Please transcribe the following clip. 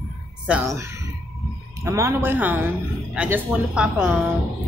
So I'm on the way home. I just wanted to pop on.